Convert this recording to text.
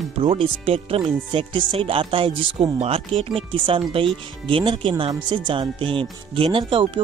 Broad spectrum insecticide आता है जिसको मार्केट में किसान भाई गेनर के नाम से जानते हैं। गेनर का उपयोग